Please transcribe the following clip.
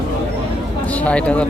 60,000।